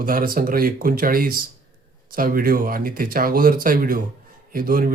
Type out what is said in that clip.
उदाहरण संग्रह 39चा व्हिडिओ आणि त्याच्या अगोदरचा व्हिडिओ, हे दोन.